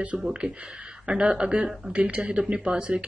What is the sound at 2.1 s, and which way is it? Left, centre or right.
Speech, right.